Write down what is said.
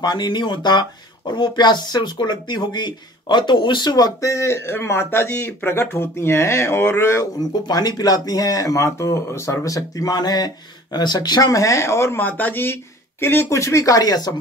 पानी नहीं होता और वो प्यास से उसको लगती होगी, और तो उस वक्त माता जी प्रकट होती हैं और उनको पानी पिलाती हैं। माँ तो सर्वशक्तिमान है, सक्षम है और माता जी के लिए कुछ भी कार्य असंभव।